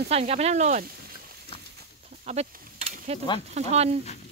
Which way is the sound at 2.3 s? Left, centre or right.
Right.